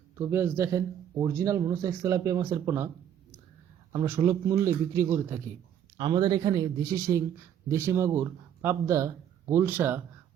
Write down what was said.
তো বেশ দেখেন, original monosex tilapia মাছের পোনা আমরা সুলভ মূল্যে বিক্রি করে থাকি। আমাদের এখানে দেশি শিং, দেশি মাগুর, পাবদা, গুলশা।